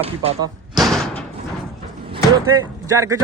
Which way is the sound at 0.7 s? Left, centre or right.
Centre.